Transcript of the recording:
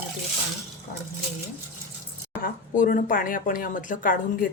ते पाणी काढून घेऊया. पहा, पूर्ण पाणी आपण यामधलं काढून घेतलं.